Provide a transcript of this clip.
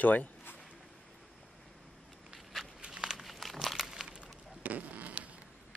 Chuối.